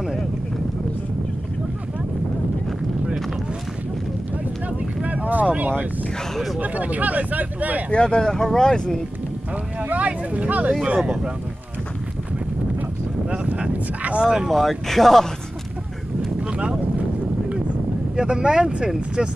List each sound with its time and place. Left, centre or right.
4.6 s boat: right
5.6 s speech: right
7.9 s speech: centre
9.8 s speech: right
13.5 s speech: right
14.2 s speech: centre
14.5 s speech: centre
16.3 s speech: right
18.1 s speech: centre